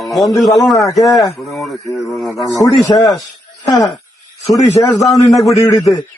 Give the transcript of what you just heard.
মন্দির ভালো না কে? ছুটি শেষ, ছুটি শেষ, যাওনি নাকবো ডিউটিতে।